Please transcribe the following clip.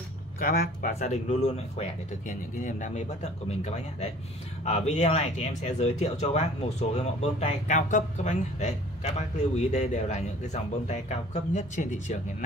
Các bác và gia đình luôn luôn mạnh khỏe để thực hiện những cái niềm đam mê bất tận của mình các bác nhé. Đấy, ở video này thì em sẽ giới thiệu cho bác một số cái mẫu bơm tay cao cấp các bác nhé. Đấy, các bác lưu ý đây đều là những cái dòng bơm tay cao cấp nhất trên thị trường hiện nay.